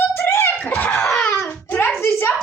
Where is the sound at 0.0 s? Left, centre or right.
Left.